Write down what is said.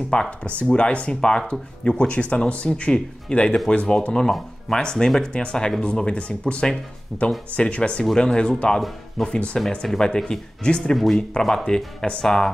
Impacto, para segurar esse impacto e o cotista não sentir, e daí depois volta ao normal. Mas lembra que tem essa regra dos 95%, então se ele estiver segurando o resultado, no fim do semestre ele vai ter que distribuir para bater essa